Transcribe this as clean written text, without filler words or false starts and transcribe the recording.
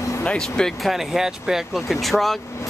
Nice big kind of hatchback looking trunk.